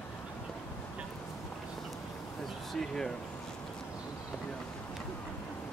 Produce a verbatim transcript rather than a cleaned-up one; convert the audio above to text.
As you see here, yeah.